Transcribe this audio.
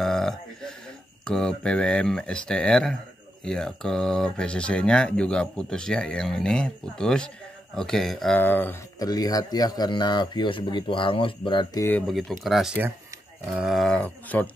Ke PWM STR ya, ke VCC nya juga putus ya, yang ini putus. Oke, terlihat ya karena fuse begitu hangus berarti begitu keras ya. Short.